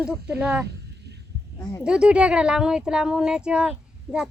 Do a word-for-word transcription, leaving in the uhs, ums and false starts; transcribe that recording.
दुखतुलं, दुधू डेगडा लावणं तुला मुण्याच्या.